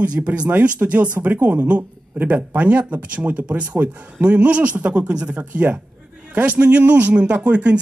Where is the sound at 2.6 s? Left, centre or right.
Right.